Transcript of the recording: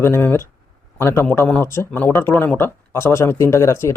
mm এর, অনেকটা মোটা মনে হচ্ছে, মানে ওটার তুলনায় মোটা। পাশাপাশি আমি তিনটাকে রাখছি। এটা।